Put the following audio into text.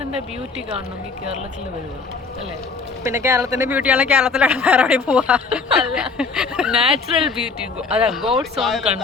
Beauty കാണണമെങ്കിൽ കേരളത്തിൽ വരുക, അല്ലേ? പിന്നെ കേരളത്തിന്റെ ബ്യൂട്ടിയാണ് കേരളത്തിലാണ്, വേറെ എവിടെ പോവാ? നാച്ചുറൽ ബ്യൂട്ടി, അതാ ഗോഡ്സ് ഓൺ.